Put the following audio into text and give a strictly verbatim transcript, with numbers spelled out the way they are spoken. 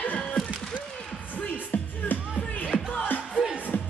Squeeze, two, three, four, squeeze.